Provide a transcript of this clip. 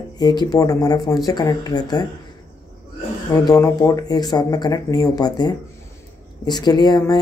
एक ही पोर्ट हमारा फ़ोन से कनेक्ट रहता है और दोनों पोर्ट एक साथ में कनेक्ट नहीं हो पाते हैं। इसके लिए हमें।